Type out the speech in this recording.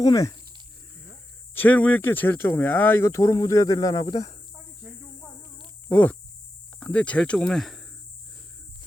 조금해. 제일 위에 게 제일 조금해. 아, 이거 도로 묻어야 될라나 보다. 어. 근데 제일 조금해.